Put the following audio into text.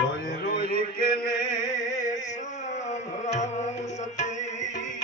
રોજ રોજ કેને સંભળાવું સતી.